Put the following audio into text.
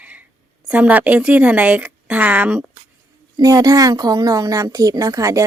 สำหรับ FC ท่านใดถาม แนวทางของน้องน้ำทิพย์นะคะเดี๋ยว